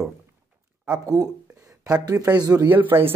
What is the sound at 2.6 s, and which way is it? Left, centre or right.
Speech, right.